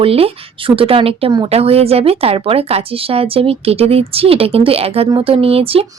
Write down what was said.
করলে সুতোটা অনেকটা মোটা হয়ে যাবে। তারপরে কাঁচির সাহায্যে আমি কেটে দিচ্ছি। এটা কিন্তু এক হাত মতো নিয়েছি।